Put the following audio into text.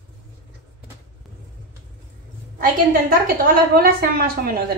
Hay que intentar que todas las bolas sean más o menos del